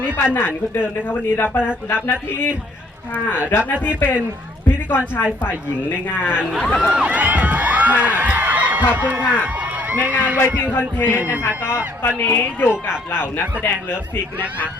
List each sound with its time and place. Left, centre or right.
0.3 s a woman's voice: left
6.4 s speech: centre
6.9 s a sound: centre
9.2 s a man's voice: centre
10.7 s a woman's voice: left